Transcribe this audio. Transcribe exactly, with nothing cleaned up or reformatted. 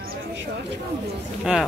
É,